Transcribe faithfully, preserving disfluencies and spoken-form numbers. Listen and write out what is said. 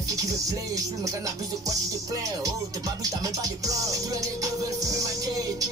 Qui veut play, je fume mon cannabis, de quoi tu te plains? Oh, t'es pas t'as même pas de plan. Tous les nègres veulent fumer ma quête.